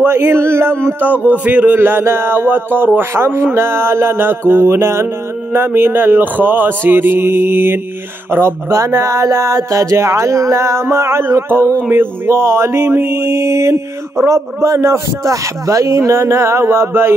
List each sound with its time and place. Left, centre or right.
0.0 s speech: right
1.0 s speech: right
1.8 s speech: right